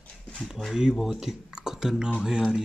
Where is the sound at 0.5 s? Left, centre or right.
Centre.